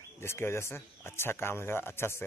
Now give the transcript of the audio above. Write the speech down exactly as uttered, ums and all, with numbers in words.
जिसकी वजह से अच्छा काम हो जाएगा, अच्छा।